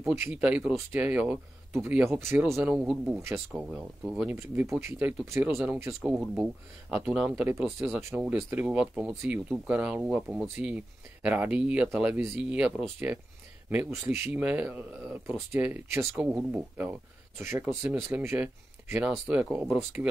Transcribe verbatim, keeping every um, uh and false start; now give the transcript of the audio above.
Vypočítají prostě, jo, tu jeho přirozenou hudbu českou, jo. Tu, oni vypočítají tu přirozenou českou hudbu a tu nám tady prostě začnou distribuovat pomocí YouTube kanálů a pomocí rádií a televizí a prostě my uslyšíme prostě českou hudbu, jo. Což jako si myslím, že, že nás to jako obrovsky.